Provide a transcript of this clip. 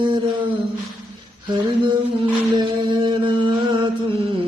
हरदम रहना तुम।